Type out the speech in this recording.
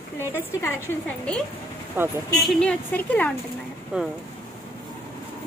Latest collections అండి. Okay. ఈ చున్నీ వచ్చేసరికి ఇలా ఉంటుంది మేడం.